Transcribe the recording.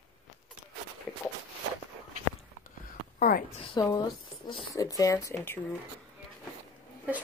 Pretty cool. Alright, so let's advance into this.